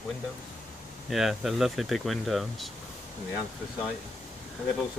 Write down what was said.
Windows. Yeah, they're lovely big windows. And the anthracite. And they've also